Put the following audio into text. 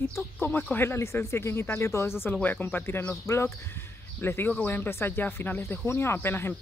Cómo escoger la licencia aquí en Italia, todo eso se los voy a compartir en los blogs. Les digo que voy a empezar ya a finales de junio, apenas.